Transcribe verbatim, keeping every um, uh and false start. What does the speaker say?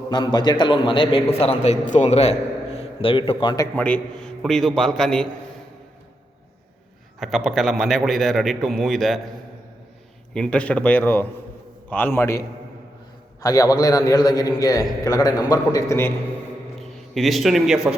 ನನ್ನ ಬಜೆಟಲ್ಲಿ ಒಂದು ಮನೆ ಬೇಕು ಸರ್ ಅಂತ ಇತ್ತು ಅಂದರೆ ದಯವಿಟ್ಟು ಕಾಂಟ್ಯಾಕ್ಟ್ ಮಾಡಿ. ನೋಡಿ, ಇದು ಬಾಲ್ಕನಿ. ಅಕ್ಕಪಕ್ಕ ಎಲ್ಲ ಮನೆಗಳಿದೆ, ready to move ಇದೆ. ಇಂಟ್ರೆಸ್ಟೆಡ್ ಬೈಯರು ಕಾಲ್ ಮಾಡಿ. ಹಾಗೆ ಆವಾಗಲೇ ನಾನು ಹೇಳ್ದಂಗೆ ನಿಮಗೆ ಕೆಳಗಡೆ ನಂಬರ್ ಕೊಟ್ಟಿರ್ತೀನಿ. ಇದಿಷ್ಟು ನಿಮಗೆ ಫಸ್ಟ್.